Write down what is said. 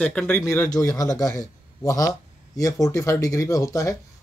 Secondary mirror जो यहाँ लगा है वहाँ ये 45 डिग्री पे होता है।